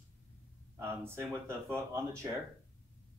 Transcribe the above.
Same with the foot on the chair.